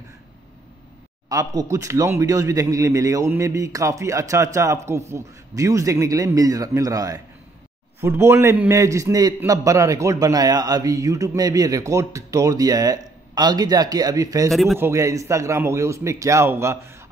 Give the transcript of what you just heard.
आपको कुछ long videos भी देखने के लिए मिलेगा, उनमें भी काफ़ी अच्छा अच्छा आपको व्यूज़ देखने के लिए मिल रहा है। फुटबॉल में जिसने इतना बड़ा रिकॉर्ड बनाया, अभी यूट्यूब में भी रिकॉर्ड तोड़ दिया है। आगे जाके अभी फेसबुक हो गया, इंस्टाग्राम हो गया, उसमें क्या होगा।